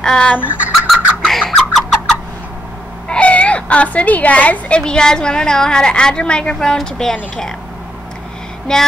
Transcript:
Also to you guys, if you guys want to know how to add your microphone to Bandicam. Now,